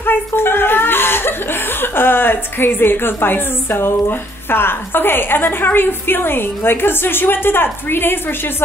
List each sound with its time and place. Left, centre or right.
0.0 s speech: left